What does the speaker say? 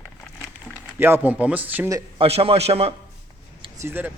Yağ pompamız. Şimdi aşama aşama sizlere.